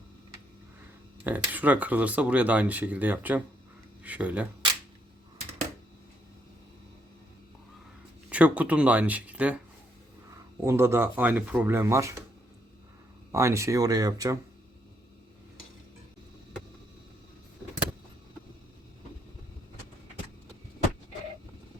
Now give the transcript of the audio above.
Evet, şura kırılırsa buraya da aynı şekilde yapacağım. Şöyle. Çöp kutum da aynı şekilde. Onda da aynı problem var. Aynı şeyi oraya yapacağım.